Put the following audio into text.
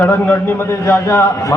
जडणघडणीमध्ये ज्या ज्या.